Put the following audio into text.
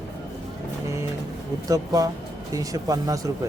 आणि उत्तप्पा 350 रुपये.